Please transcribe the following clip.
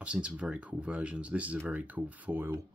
I've seen some very cool versions. This is a very cool foil.